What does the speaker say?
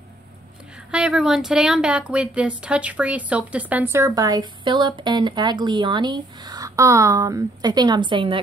Hi everyone, today I'm back with this touch-free soap dispenser by Philip and Aglioni. I think I'm saying that